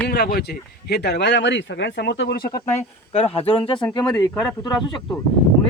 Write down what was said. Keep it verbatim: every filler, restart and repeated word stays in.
राबवायचे. हे दरवाजामध्ये सगळ्यांसमोर तर बोलू शकत नाही, कारण हजारोंच्या संख्येमध्ये एखादा फितूर असू शकतो. म्हणून.